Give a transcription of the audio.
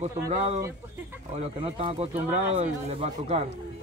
Acostumbrados o los que no están acostumbrados les va a tocar.